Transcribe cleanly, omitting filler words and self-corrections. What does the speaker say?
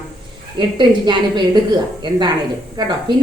8 inch ഞാനിപ്പോൾ എടുക്കുക എന്താണേലും കേട്ടോ. പിന്നെ.